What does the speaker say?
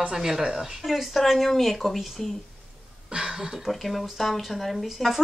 A mi alrededor. Yo extraño mi ecobici porque me gustaba mucho andar en bici.